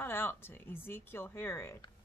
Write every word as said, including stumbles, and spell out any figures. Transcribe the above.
Shout out to Ezekiel Herod.